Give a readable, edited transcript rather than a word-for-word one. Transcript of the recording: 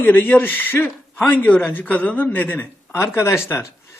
Göre yarışı hangi öğrenci kazanır, nedeni? Arkadaşlar.